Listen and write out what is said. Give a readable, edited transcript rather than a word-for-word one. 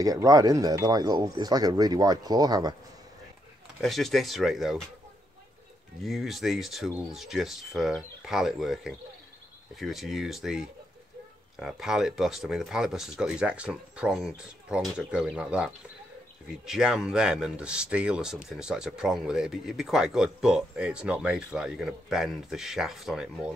They get right in there. They're like little, it's like a really wide claw hammer. Let's just iterate though. Use these tools just for pallet working. If you were to use the pallet buster, I mean the pallet buster's got these excellent prongs that go in like that. If you jam them under steel or something and start to prong with it, it'd be quite good, but it's not made for that. You're going to bend the shaft on it more.